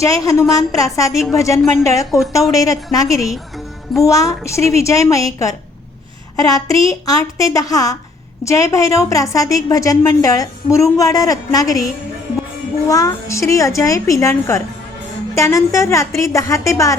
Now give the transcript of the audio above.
जय हनुमान प्रासादिक भजन मंडळ, कोतवडे, रत्नागिरी, बुवा श्री विजय मयेकर. रात्री 8 ते 10 जय भैरव प्रासादिक भजन मंडळ, मुरुंगवाडा, रत्नागिरी, बुवा श्री अजय पिलणकर. त्यानंतर रात्री 10 ते 12.